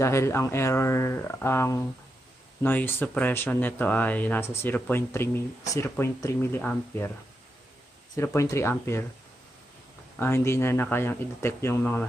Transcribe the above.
Dahil ang error, ang noise suppression nito ay nasa 0.3 milliampere, 0.3 ampere, hindi na kayang i-detect yung mga